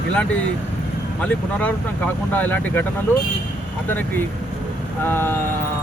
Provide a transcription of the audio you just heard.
ఇలాంటి మళ్ళీ పునరావృతం కాకుండా ఇలాంటి ఘటనలు అతనికి.